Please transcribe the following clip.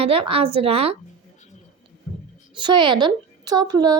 Adım Azra. Soyadım Toplu.